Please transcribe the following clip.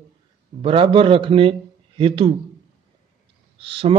बराबर रखने हेतु।